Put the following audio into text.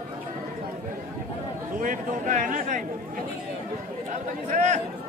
2-1-2 का है ना टाइम।